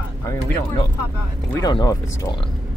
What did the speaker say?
I mean, we don't know. Pop out at the We don't know if it's stolen.